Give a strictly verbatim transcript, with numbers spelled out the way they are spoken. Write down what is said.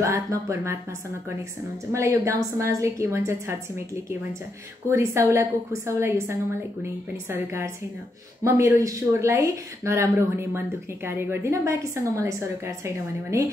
आत्मा परमात्मासँग कनेक्सन हुन्छ। मलाई यो गाउँ समाजले के भन्छ, छरछिमेकले के भन्छ, को रिसाउला को खुसाउला, योसँग मलाई कुनै पनि सरोकार छैन। म मेरो ईश्वरलाई नराम्रो हुने, मन दुख्ने कार्य गर्दिनँ, बाँकीसँग मलाई सरोकार छैन भन्यो भने।